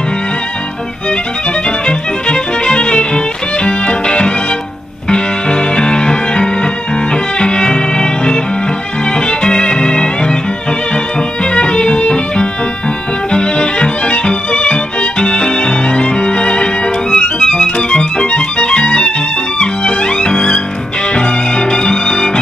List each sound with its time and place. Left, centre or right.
1.9 s music: left
11.5 s music: left
13.3 s violin: left
19.6 s music: left